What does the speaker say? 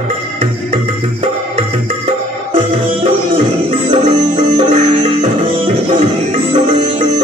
(no speech)